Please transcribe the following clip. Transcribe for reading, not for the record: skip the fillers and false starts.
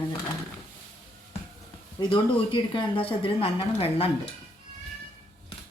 ഇതുകൊണ്ട് ഊറ്റിയെടുക്കണം. എന്താ വെച്ചാൽ ഇതിൽ നല്ലോണം വെള്ളമുണ്ട്.